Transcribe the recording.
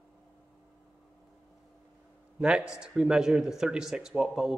Next, we measure the 36 watt bulb.